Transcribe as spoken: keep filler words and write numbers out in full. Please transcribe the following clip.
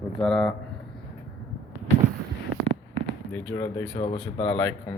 তো যারা ভিডিওটা দেখছে অবশ্যই তারা লাইক কমেন্ট।